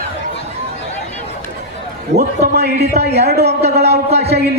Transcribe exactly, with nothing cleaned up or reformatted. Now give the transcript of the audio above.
ಉತ್ತಮ ಹಿಡಿತ, ಎರಡು ಅಂಕಗಳ ಅವಕಾಶ ಇಲ್ಲಿ.